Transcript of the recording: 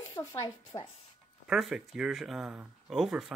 For 5 plus. Perfect. You're over 5.